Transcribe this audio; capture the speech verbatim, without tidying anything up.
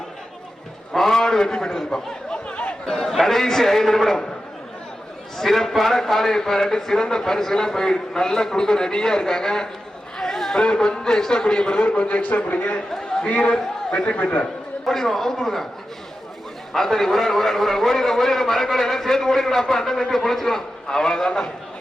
மாடு வெற்றி பெற்றிருப்பான். கடைசி ஐந்து நிமிடம். சிறப்பான காளையை பாராட்டி சிறந்த பரிசுலாம் போய் நல்லா கொடுக்க ரெடியா இருக்காங்க. பிரதர், கொஞ்சம் எக்ஸ்ட்ரா பிடிங்க. பிரதர், கொஞ்சம் எக்ஸ்ட்ரா பிடிங்க. வீரர் வெற்றி பெற்றார். ஓடிடும், அவுத்துடுங்க. ஆத்தாடி, ஒரு ஆள், ஒரு ஆள், ஒரு ஆள் ஓடிட, ஓடிட. மரக்கால எல்லாம் சேர்த்து ஓடிடா. அப்ப அண்ணன் தம்பி பொழைச்சுக்கலாம். அவ்வளவுதான்டா.